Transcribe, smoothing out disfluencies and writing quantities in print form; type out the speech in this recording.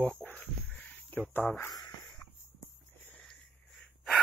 Que eu tava.